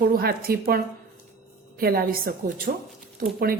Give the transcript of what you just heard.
થોડું હાથથી પણ ફેલાવી શકો છો, તો પણ.